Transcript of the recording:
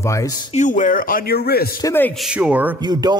Device you wear on your wrist to make sure you don't.